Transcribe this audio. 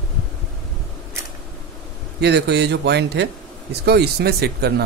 ये देखो, ये जो पॉइंट है इसको इसमें सेट करना।